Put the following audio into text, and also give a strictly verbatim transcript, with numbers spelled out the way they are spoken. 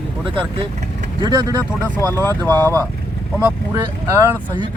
اوہدے کر کے جیہڑیاں جیہڑیاں تہاڈے سوالاں دا جواب آ، اوہ میں پورے عین صحیح۔